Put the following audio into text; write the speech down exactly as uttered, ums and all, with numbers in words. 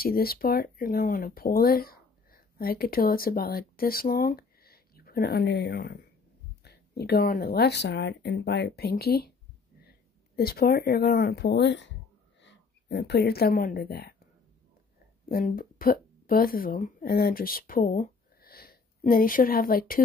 See this part? You're gonna wanna pull it like until it's about like this long. You put it under your arm. You go on the left side and by your pinky, this part, you're gonna wanna pull it and then put your thumb under that. Then put both of them and then just pull. And then you should have like two.